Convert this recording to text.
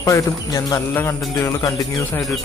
ഉറപ്പായിട്ടും ഞാൻ നല്ല കണ്ടന്റുകൾ കണ്ടിന്യൂസ് ആയിട്ട്.